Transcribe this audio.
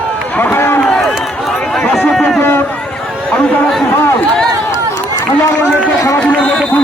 সকল দর্শকদেরকে আমি জানাচ্ছি ভাই, খেলার মধ্যে খেলাধুলার মধ্যে।